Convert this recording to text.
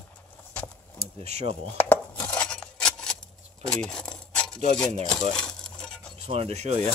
With this shovel. It's pretty dug in there, but I just wanted to show you.